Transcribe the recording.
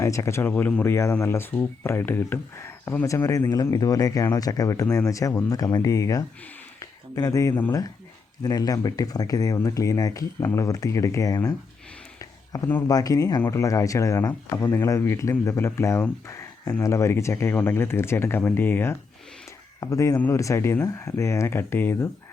ചക്കച്ചുള പോലും മുറിയാതെ നല്ല സൂപ്പറായിട്ട് കിട്ടും. അപ്പോൾ മച്ചന്മാരെ, നിങ്ങളും ഇതുപോലെയൊക്കെയാണോ ചക്ക വെട്ടുന്നതെന്ന് വെച്ചാൽ ഒന്ന് കമൻറ്റ് ചെയ്യുക. പിന്നെ അതേ നമ്മൾ ഇതിനെല്ലാം വെട്ടി പറക്കി ഒന്ന് ക്ലീനാക്കി നമ്മൾ വൃത്തിക്കെടുക്കുകയാണ്. അപ്പോൾ നമുക്ക് ബാക്കി ഇനി അങ്ങോട്ടുള്ള കാഴ്ചകൾ കാണാം. അപ്പോൾ നിങ്ങളെ വീട്ടിലും ഇതേപോലെ പ്ലാവും നല്ല വരിക്ക് ചക്കയൊക്കെ ഉണ്ടെങ്കിൽ തീർച്ചയായിട്ടും കമൻറ്റ് ചെയ്യുക. അപ്പോൾ ഇതേ നമ്മളൊരു സൈഡിൽ നിന്ന് ഇതേ അതിനെ കട്ട് ചെയ്തു.